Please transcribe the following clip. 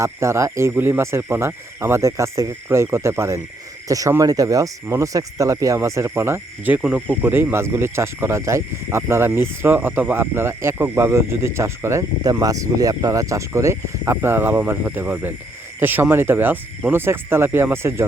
আপনারা এইগুলি মাছের পোনা আমাদের কাছ থেকে ক্রয় করতে পারেন। তো সম্মানিত ব্যাস, মনোসেক্স তেলাপিয়া মাছের পোনা যে কোনো পুকুরেই মাছগুলি চাষ করা যায়। আপনারা মিশ্র অথবা আপনারা এককভাবেও যদি চাষ করেন, তা মাছগুলি আপনারা চাষ করে আপনারা লাভবান হতে পারবেন। তো সম্মানিত ব্যাস, মনোসেক্স তেলাপিয়া মাছের জন্য।